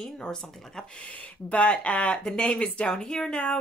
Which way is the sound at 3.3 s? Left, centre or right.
Left.